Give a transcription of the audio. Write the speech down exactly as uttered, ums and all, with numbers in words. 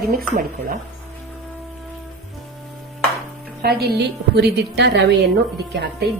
Mix ಮಾಡಿಕೊಳ್ಳುವ. ಹಾಗೆ ಇಲ್ಲಿ ಹುರಿದಿಟ್ಟ ರವೆಯನ್ನು ಇದಕ್ಕೆ ಹಾಕ್ತಾ ಇದ್ದೇನೆ.